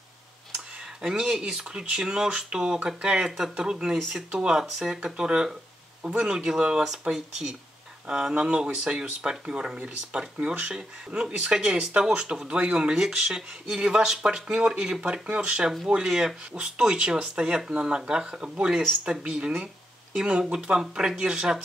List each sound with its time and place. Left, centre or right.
1.0 s speech: centre
3.5 s speech: centre